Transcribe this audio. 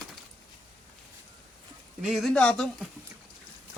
ഇനി ഇതിന്റെ അകത്തും.